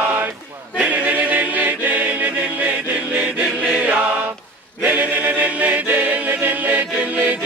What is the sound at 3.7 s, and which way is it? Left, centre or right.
Chant, right.